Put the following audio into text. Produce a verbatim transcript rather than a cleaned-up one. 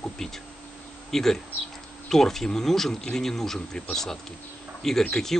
Купить? Игорь, торф ему нужен или не нужен при посадке? Игорь, какие